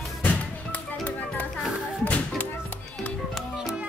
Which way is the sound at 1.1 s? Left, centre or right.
Left.